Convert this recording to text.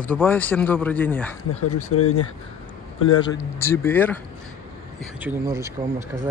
В Дубае всем добрый день. Я нахожусь в районе пляжа JBR и хочу немножечко вам рассказать.